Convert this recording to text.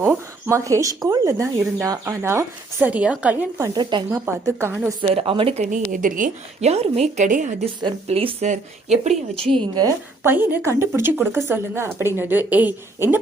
மகேஷ் கோல்ல தான் இருந்தான். ஆனால் சரியா கல்யாணம் பண்ணுற டைமாக பார்த்து காணோம் சார். அவனுக்கு என்ன எதிரி யாருமே கிடையாது sir. Please sir, எப்படியாச்சும் எங்கள் பையனை கண்டுபிடிச்சி கொடுக்க சொல்லுங்க அப்படின்னது. ஏய், என்ன?